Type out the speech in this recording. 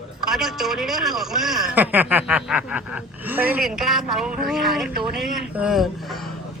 ขอจากตัวนี้ได้ออกมา ไปเรียนกล้ามเอาหาจากตัวนี้ เออ